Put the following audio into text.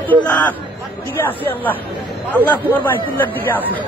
বাইতুল্লাহ দিকে আছি আল্লাহ, আল্লাহ তোমার বাইতুল্লাহর দিকে আছি।